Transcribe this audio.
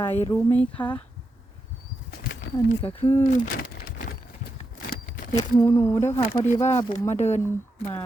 รู้ไหมคะ อันนี้ก็คือ เห็ดหูหนูเด้อค่ะ พอดีว่าบุ๋มมาเดินมา